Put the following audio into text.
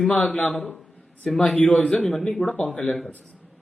Cinema glamour, cinema heroism ఇవన్నీ కూడా పవన్ కళ్యాణ్ కలిసి.